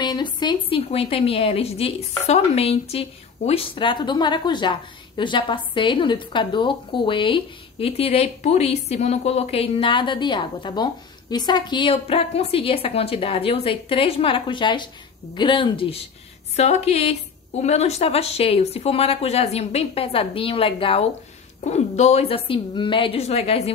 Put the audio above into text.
Menos 150 ml de somente o extrato do maracujá. Eu já passei no liquidificador, coei e tirei puríssimo, não coloquei nada de água, tá bom? Isso aqui, para conseguir essa quantidade, eu usei 3 maracujás grandes. Só que o meu não estava cheio. Se for um maracujazinho bem pesadinho, legal, com dois, assim, médios legais,